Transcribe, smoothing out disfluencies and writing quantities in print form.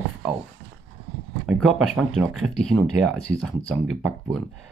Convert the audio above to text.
Auf. Mein Körper schwankte noch kräftig hin und her, als die Sachen zusammengepackt wurden.